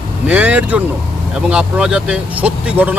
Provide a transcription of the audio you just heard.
ন্যায়ের জন্য এবং আপনারা যাতে সত্যি ঘটনা।